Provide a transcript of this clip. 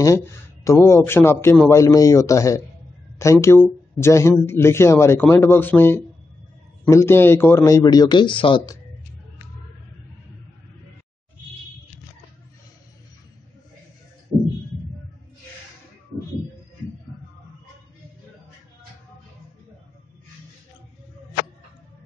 हैं तो वो ऑप्शन आपके मोबाइल में ही होता है। Thank you, जय हिंद। लिखिए हमारे कमेंट बॉक्स में। मिलते हैं एक और नई वीडियो के साथ।